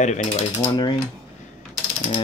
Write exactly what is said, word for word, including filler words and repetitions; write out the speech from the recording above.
If anybody's wondering.